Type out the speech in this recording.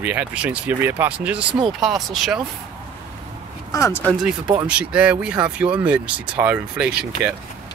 Rear head restraints for your rear passengers, a small parcel shelf, and underneath the bottom sheet there we have your emergency tyre inflation kit.